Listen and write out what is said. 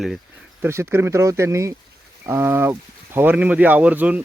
तर शेतकरी मित्रांनो, त्यांनी फवारणीमध्ये आवर्जून.